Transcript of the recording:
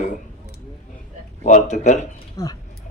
வாழ்த்துக்கள்.